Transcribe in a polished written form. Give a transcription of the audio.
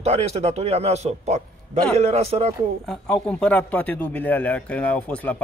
Tare este datoria mea să pac. Dar el era săracul. Au cumpărat toate dubile alea, că au fost la